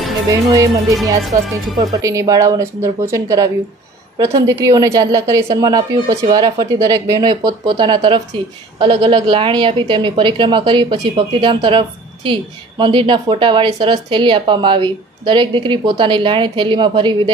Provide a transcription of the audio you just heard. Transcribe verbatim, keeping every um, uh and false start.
અને બહેનોએ મંદિરની આસપાસની ઝૂંપડપટ્ટીની બાળાઓને સુંદર ભોજન કરાવ્યું. પ્રથમ દીકરીઓને ચાંદલા કરી સન્માન આપ્યું. પછી વારાફરતી દરેક બહેનોએ પોતપોતાના તરફથી અલગ અલગ લાહણી આપી તેમની પરિક્રમા કરી. પછી ભક્તિધામ તરફથી મંદિરના ફોટાવાળી સરસ થેલી આપવામાં આવી. દરેક દીકરી પોતાની લાહણી થેલીમાં ભરી વિદાય.